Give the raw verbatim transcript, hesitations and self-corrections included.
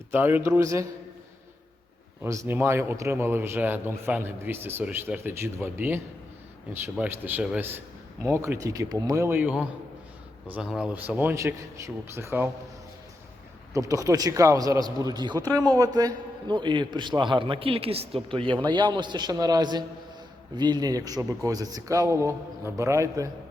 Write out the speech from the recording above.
Вітаю, друзі! Ось знімаю, отримали вже Dongfeng двісті сорок чотири G два B. Він ще, бачите, ще весь мокрий, тільки помили його, загнали в салончик, щоб обсихав. Тобто, хто чекав, зараз будуть їх отримувати. Ну і прийшла гарна кількість, тобто є в наявності ще наразі вільні, якщо би когось зацікавило, набирайте.